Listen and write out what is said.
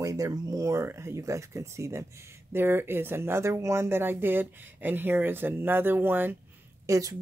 Way they're more, you guys can see them. There is another one that I did, and here is another one. It's